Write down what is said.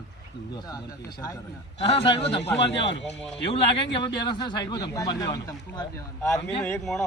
હા, સાઈડમાં ધક્કો મારી દેવાનો. એવું લાગે ને કે હવે બેલેન્સ, સાઈડમાં ધક્કો મારી દેવાનો. ધમકુ મારી દેવાનું. આર્મીનો એક મોણો.